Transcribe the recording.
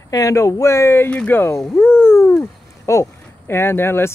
And away you go. Woo! Oh, and then let's